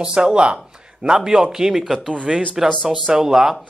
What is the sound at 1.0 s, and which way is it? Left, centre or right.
Speech, centre.